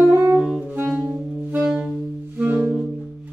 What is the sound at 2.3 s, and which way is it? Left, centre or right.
Music, centre.